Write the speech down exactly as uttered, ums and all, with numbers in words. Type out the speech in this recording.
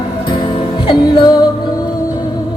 Hello.